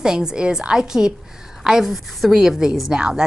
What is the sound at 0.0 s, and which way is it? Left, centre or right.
Speech, centre.